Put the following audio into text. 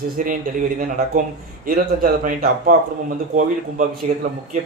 Caesarean delivery தான் நடக்கும். 25வது point, அப்பா குடும்பம் வந்து கோவில் கும்பாபிஷேகத்தில் முக்கிய